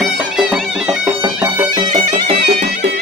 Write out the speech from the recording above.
(no speech)